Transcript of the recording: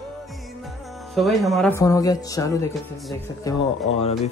सो भाई हमारा फ़ोन हो गया चालू, देख सकते हो। और अभी।